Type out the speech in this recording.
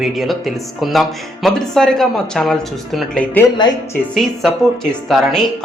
వీడియోలో తెలుసుకుందాం. మొదటిసారిగా మా ఛానల్ చూస్తున్నట్లయితే లైక్ చేసి సపోర్ట్ చేస్తారని.